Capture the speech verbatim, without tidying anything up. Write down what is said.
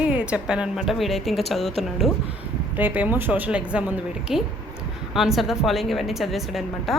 చెప్పాను అనమాట. వీడైతే ఇంకా చదువుతున్నాడు. రేపేమో సోషల్ ఎగ్జామ్ ఉంది వీడికి. Answer the following ఇవన్నీ చదివేశాడు అనమాట.